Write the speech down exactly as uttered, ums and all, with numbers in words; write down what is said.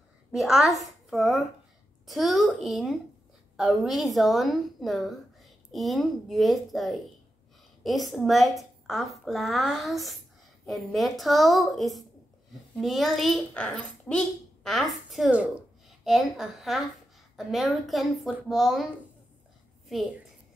We asked for two in Arizona in U S A. It's made of glass and metal. It's nearly as big as two and a half American football field.